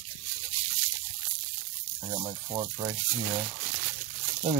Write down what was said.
I got my fork right here. Let me